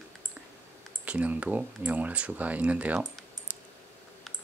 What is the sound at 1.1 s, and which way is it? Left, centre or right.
Speech, centre.